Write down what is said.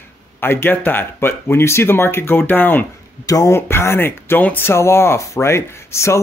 I get that, but when you see the market go down, don't panic, don't sell off, right? Sell